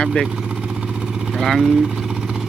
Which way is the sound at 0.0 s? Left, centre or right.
Centre.